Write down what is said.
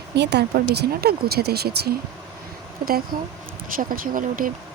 নিয়ে তারপর বিছানাটা গুছাতে এসেছি। তো দেখো সকাল সকাল উঠে।